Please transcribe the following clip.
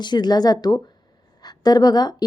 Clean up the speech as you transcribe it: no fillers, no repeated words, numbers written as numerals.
शिजला जातो. तर बघा.